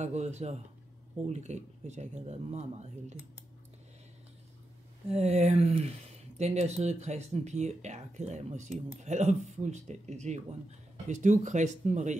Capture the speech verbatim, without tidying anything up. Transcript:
Gået så roligt galt, hvis jeg ikke havde været meget, meget heldig. Øhm, den der søde kristen pige, jeg er ked af, jeg må sige, hun falder fuldstændig til jorden. Hvis du er kristen, Marie,